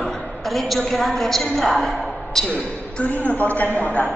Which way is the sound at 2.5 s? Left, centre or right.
Left.